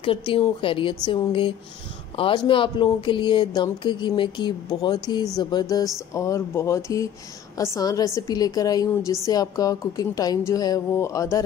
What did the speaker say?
करती हूँ खैरियत से होंगे। आज मैं आप लोगों के लिए दम के कीमे की बहुत ही ज़बरदस्त और बहुत ही आसान रेसिपी लेकर आई हूँ, जिससे आपका कुकिंग टाइम जो है वो आधा।